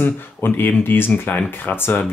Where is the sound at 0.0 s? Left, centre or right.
Left.